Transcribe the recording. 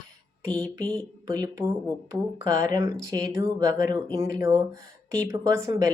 తీపి, పులుపు, ఉప్పు, కారం, చేదు, వగరు. ఇందులో తీపి కోసం బెల్లం.